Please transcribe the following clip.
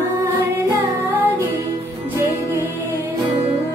লাগি জেগে।